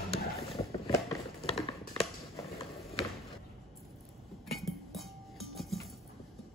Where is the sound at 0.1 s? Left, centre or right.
Centre.